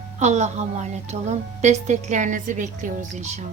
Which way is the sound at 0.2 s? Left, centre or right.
Right.